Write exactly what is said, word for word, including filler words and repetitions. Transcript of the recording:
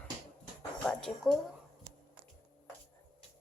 가지고.